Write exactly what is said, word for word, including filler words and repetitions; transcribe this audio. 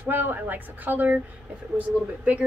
Well, I like the color. If it was a little bit bigger,